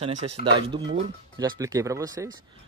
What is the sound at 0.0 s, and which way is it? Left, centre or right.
Speech, centre.